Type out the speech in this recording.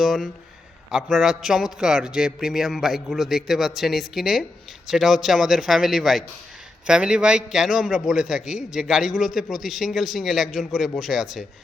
আপনারা চমৎকার যে প্রিমিয়াম বাইকগুলো দেখতে পাচ্ছেন স্ক্রিনে, সেটা হচ্ছে আমাদের family bike. Family bike কেন আমরা বলে থাকি যে গাড়িগুলোতে প্রতি সিঙ্গেল সিঙ্গেল একজন করে বসে আছে।